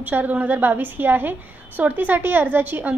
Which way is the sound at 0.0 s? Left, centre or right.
Right.